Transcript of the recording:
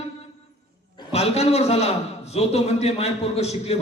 पालकांवर झाला. जो तो म्हणते, माय पोरग शिकले.